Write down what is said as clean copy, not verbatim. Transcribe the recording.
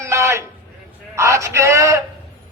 নাই। আজকে।